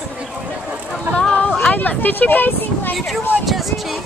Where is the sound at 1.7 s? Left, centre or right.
Left.